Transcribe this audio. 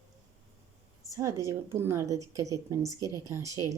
Sadece bunlarda dikkat etmeniz gereken şeyler.